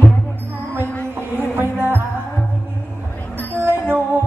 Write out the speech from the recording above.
ไม่หนีไปไหน เลยหนู